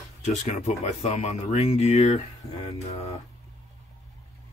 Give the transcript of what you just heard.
Just going to put my thumb on the ring gear and